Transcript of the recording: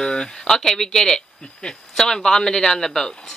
Okay, we get it. Someone vomited on the boat.